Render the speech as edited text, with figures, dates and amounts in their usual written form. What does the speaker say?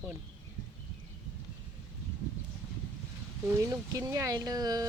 คน อุ้ยหนูกินใหญ่เล